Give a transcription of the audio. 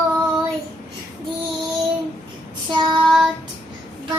2, 3, 7।